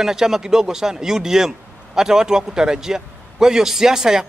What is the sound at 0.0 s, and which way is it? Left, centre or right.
A man's voice, centre.